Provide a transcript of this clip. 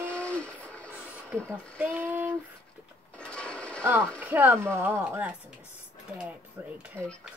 Good nothing. Oh, come on, that's a mistake. Like, how